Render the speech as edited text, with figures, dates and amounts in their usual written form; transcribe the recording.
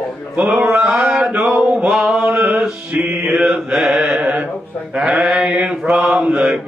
For I don't wanna see you there, hanging from the